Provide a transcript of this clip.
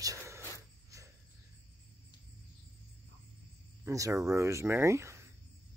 This is our rosemary.